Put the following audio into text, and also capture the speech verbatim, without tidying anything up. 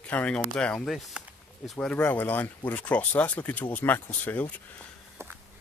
Carrying on down, this is where the railway line would have crossed. So that's looking towards Macclesfield.